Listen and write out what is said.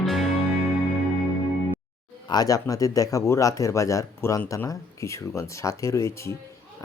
আজ আপনাদের দেখাবো রাতের বাজার পুরানথানা কিশোরগঞ্জ। সাথে রয়েছি।